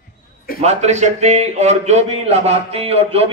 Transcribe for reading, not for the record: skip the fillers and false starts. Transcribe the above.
मातृशक्ति और जो भी लाभार्थी और जो भी।